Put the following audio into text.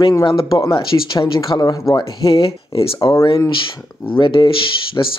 Ring round the bottom actually is changing colour right here. It's orange, reddish. Let's